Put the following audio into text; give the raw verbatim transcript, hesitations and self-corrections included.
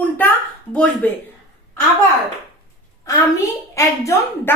কোনটা বসবে। আবার আমি একজন।